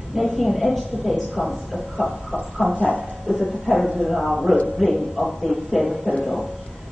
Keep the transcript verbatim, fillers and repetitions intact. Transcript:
Making an edge-to-face con- uh, co- contact with the piperidinyl ring of the flavopiridol.